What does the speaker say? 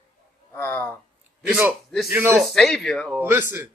This savior. Or listen.